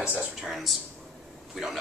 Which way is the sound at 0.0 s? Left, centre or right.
Right.